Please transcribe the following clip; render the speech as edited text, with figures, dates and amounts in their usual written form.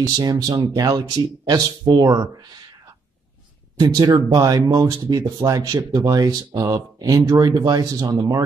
Samsung Galaxy S4, considered by most to be the flagship device of Android devices on the market.